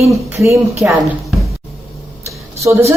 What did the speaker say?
Cream can. So this